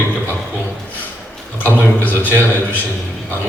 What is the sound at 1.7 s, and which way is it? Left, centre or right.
A man's voice, left.